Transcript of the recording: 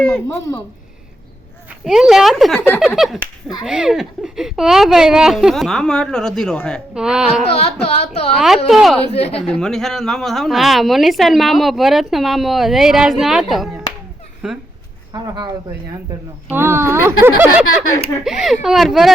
મમ્મમ. એટલે આ તો વાહ ભાઈ વાહ. મામા એટલો રધીલો હે. હા. આ તો. એટલે મનીષાનો મામો થાવ ને. હા, મનીષા મામો, ભરત નો મામો, જયરાજ નો હતો. હારો હારો તો અહીંયા અંતરનો. હા, અમાર ભરત.